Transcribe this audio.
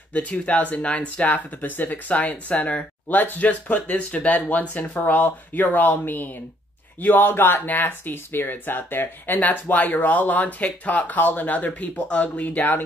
The 2009 staff at the Pacific Science Center. Let's just put this to bed once and for all. You're all mean. You all got nasty spirits out there, and that's why you're all on TikTok calling other people ugly, downing.